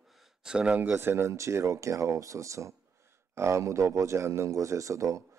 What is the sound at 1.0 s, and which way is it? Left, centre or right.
A man's voice, right.